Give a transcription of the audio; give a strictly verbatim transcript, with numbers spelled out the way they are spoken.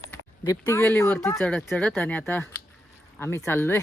दीप्ती गेली वरती चढत चढत आणि आता आम्ही चाललोय.